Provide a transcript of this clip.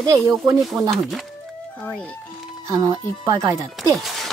で、横にこんな風に。かわいい。いっぱい書いてあって。